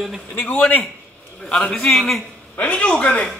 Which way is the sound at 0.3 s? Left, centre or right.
Left.